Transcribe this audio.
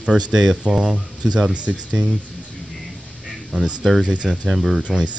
First day of fall, 2016, on this Thursday, September 26th.